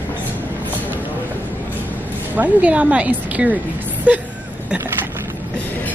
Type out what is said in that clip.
Why you get all my insecurities?